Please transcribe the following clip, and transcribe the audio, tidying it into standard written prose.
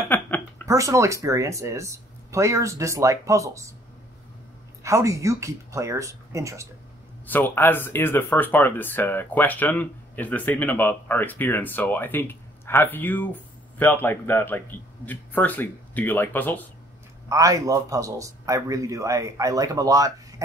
Personal experience is players dislike puzzles. How do you keep players interested? So as is the first part of this question, is the statement about our experience. So I think, have you felt like that? Like, firstly, do you like puzzles? I love puzzles. I really do. I like them a lot.